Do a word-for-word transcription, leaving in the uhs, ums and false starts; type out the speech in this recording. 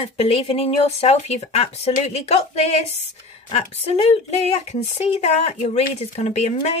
Believing in yourself, you've absolutely got this. Absolutely, I can see that. Your read is going to be amazing.